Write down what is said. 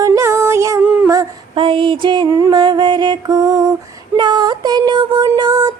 నాయమ్మ పై జన్మ వరకు. నా తనువు నా.